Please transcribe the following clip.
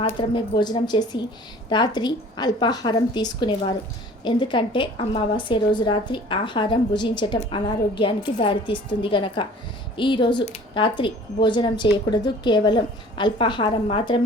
మాత్రమే భోజనం చేసి రాత్రి అల్పాహారం తీసుకునేవారు. ఎందుకంటే అమావాస్య రోజు రాత్రి ఆహారం భుజించటం అనారోగ్యానికి దారితీస్తుంది గనక ఈరోజు రాత్రి భోజనం చేయకూడదు. కేవలం అల్పాహారం మాత్రమే.